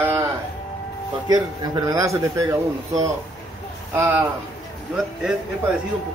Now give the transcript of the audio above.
Cualquier enfermedad se le pega a uno. So, yo he padecido un poquito.